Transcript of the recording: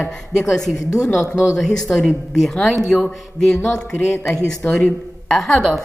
Because if you do not know the history behind you, will not create a history ahead of.